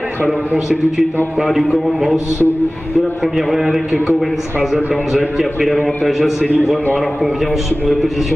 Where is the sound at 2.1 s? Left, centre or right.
Left.